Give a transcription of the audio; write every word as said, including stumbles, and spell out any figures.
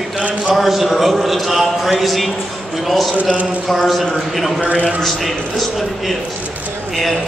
We've done cars that are over the top, crazy. We've also done cars that are, you know, very understated. This one is. And